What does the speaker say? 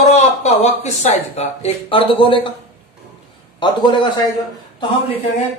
आपका हुआ किस साइज का, एक अर्धगोले का, अर्धगोले का साइज है। तो हम लिखेंगे।